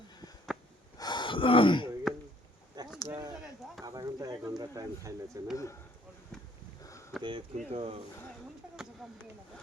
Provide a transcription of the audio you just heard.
হয়ে গেল। এক্সট্রা আধা ঘন্টা 1 ঘন্টা টাইম খাইলেছে নাকি? কিন্তু।